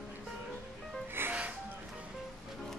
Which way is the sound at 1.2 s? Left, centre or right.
Right.